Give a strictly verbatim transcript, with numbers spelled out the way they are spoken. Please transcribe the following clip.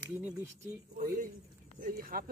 দিনে বৃষ্টি ওই এই।